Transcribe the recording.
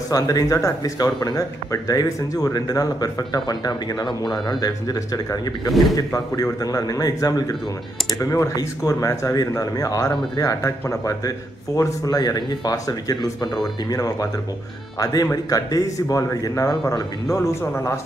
So அந்த ரேஞ்சாட்டம் at least cover பண்ணுங்க. But தயவு செஞ்சு ஒரு 2 நாள் நான் பெர்ஃபெக்டாக பண்ணிட்டேன் அப்படிங்கிறனால மூணாவது நாள் தயவு செஞ்சு ரெஸ்ட் எடுக்காதீங்க. Because cricket பார்க்கக்கூடிய ஒருத்தங்களா இருந்தீங்கன்னா எக்ஸாம்பிளுக்கு எடுத்துக்கோங்க, எப்பவுமே ஒரு ஹை ஸ்கோர் மேட்சாகவே இருந்தாலுமே ஆரம்பத்திலேயே அட்டாக் பண்ண பார்த்து ஃபோர்ஸ்ஃபுல்லாக இறங்கி ஃபாஸ்ட்டாக விக்கெட் லூஸ் பண்ணுற ஒரு டீமையும் நம்ம பார்த்துருப்போம். அதே மாதிரி கடைசி பால் வரை என்னாலும் பரவாயில்ல, வின்னோ லூஸோ நான் லாஸ்ட்.